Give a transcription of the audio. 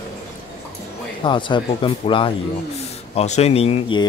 辣菜脯跟布拉鱼哦，哦，所以您也。